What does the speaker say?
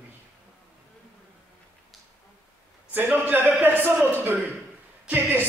C'est un homme qui n'avait personne autour de lui, qui était